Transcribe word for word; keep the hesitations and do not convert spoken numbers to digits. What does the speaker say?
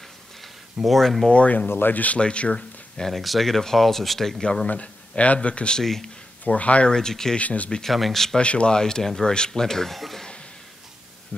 More and more in the legislature and executive halls of state government, advocacy for higher education is becoming specialized and very splintered.